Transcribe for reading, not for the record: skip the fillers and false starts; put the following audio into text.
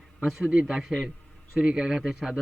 মাসুদি দাসের ছুরিকাঘাতে।